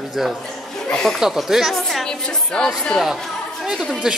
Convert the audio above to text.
Widzę. A to kto to ty? Siostra. Siostra. No i to tu widzę.